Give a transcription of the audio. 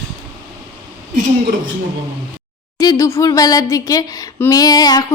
কুসুম করে ঘুষি মারবো। যে দুপুরবেলার দিকে মেয়ে এখন।